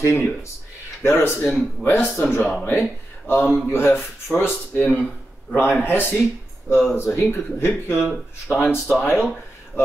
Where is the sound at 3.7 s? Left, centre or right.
Left.